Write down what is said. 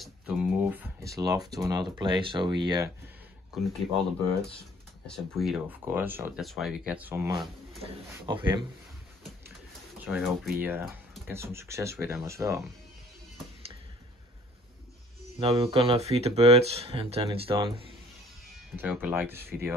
To move his loft to another place, so we couldn't keep all the birds as a breeder, of course, so that's why we get some of him. So I hope we get some success with him as well. Now we're gonna feed the birds and then it's done. And I hope you like this video.